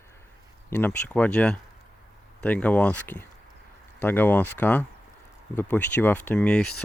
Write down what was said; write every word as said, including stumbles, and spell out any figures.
I na przykładzie tej gałązki. Ta gałązka wypuściła w tym miejscu.